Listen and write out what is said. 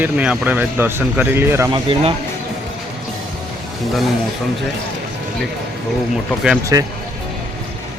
ને આપણે દર્શન કરી લઈએ રામાપીરના. અંદરનું મોસમ છે, એટલે બહુ મોટો કેમ્પ છે.